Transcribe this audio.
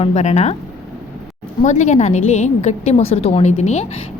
ಬರೋಣ. ಮೊದಲಿಗೆ ನಾನಿಲ್ಲಿ ಗಟ್ಟಿ ಮೊಸರು ತೊಗೊಂಡಿದ್ದೀನಿ.